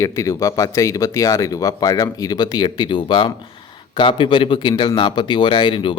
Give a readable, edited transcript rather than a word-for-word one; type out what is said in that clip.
8 രൂപ, പച്ച 26 രൂപ, പഴം 28 രൂപ. കാപ്പിപ്പരിപ്പ് കിൻഡൽ 41,000 രൂപ.